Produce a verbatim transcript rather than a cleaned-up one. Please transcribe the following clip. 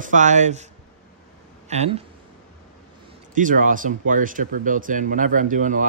five N. These are awesome. Wire stripper built in. Whenever I'm doing a lot